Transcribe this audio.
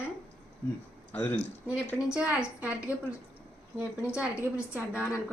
అదిరింది. నేను ఎప్పటి నుంచో అరటికాయ పులుసు చేద్దామని అనుకుంటున్నాను.